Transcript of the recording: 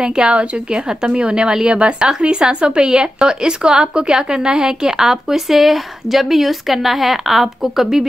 क्या हो चुकी है, ख़त्म ही होने वाली है, बस आखिरी सांसों पे ही है। तो इसको आपको क्या करना है कि आपको इसे जब भी यूज़ करना है, आपको कभी भी।